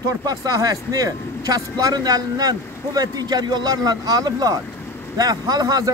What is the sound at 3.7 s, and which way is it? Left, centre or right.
Speech, right.